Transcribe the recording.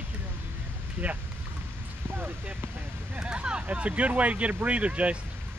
Yeah. That's a good way to get a breather, Jason.